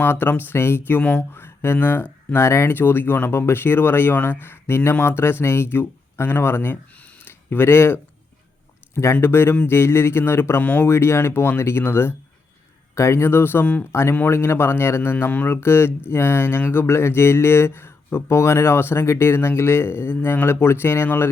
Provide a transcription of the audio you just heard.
മാത്രം സ്നേഹിക്കുമോ എന്ന് നാരായണി ചോദിക്കുവാണ്. അപ്പം ബഷീർ പറയുവാണ്, നിന്നെ മാത്രമേ സ്നേഹിക്കൂ അങ്ങനെ പറഞ്ഞ്. ഇവർ രണ്ടുപേരും ജയിലിലിരിക്കുന്ന ഒരു പ്രൊമോ വീഡിയോ ആണ് ഇപ്പോൾ വന്നിരിക്കുന്നത്. കഴിഞ്ഞ ദിവസം അനുമോൾ ഇങ്ങനെ പറഞ്ഞായിരുന്നു, ഞങ്ങൾക്ക് ജയിലിൽ പോകാനൊരു അവസരം കിട്ടിയിരുന്നെങ്കിൽ ഞങ്ങൾ പൊളിച്ചേനെ എന്നുള്ള.